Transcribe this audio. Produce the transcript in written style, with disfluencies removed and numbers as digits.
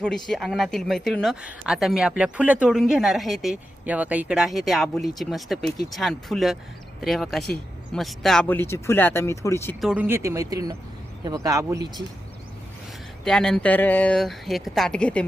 थोडीशी अंगणातील मैत्रिणी, आता मी आपल्या फुलं तोडून घेणार आहे. ते या बघा, इकडं आहे ते आबोलीची मस्तपैकी छान फुलं. तर हे बघा, अशी मस्त आबोलीची फुलं आता मी थोडीशी तोडून घेते मैत्रिणी. हे बघा आबोलीची. त्यानंतर एक ताट घेते.